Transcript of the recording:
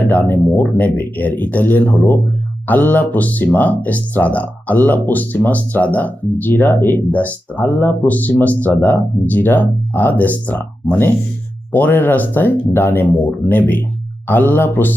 ডানে মোড় নেবে। এর ইতালিয়ান হলো alla prossima strada, alla prossima strada gira a destra, alla prossima strada gira a destra, মানে পরের রাস্তায় ডানে মোড় নেবে। আল্লাহ।